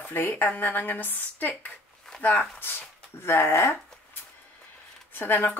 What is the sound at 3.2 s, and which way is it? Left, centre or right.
Speech, left.